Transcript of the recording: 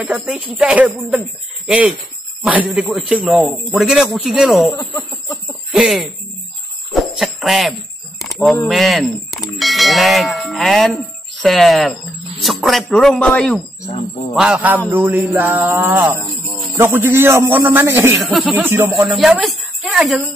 Kate kita ya punten. Maju di kucing lo. Udah gini kucingnya lo. Subscribe, komen, like, and share. Subscribe dulu Mbak Bayu. Sampun. Alhamdulillah. Lo kucing iya mau kono mana? Kucing sira mau kono. Ya wis, ki aja.